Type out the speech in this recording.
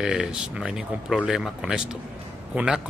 No hay ningún problema con esto. Una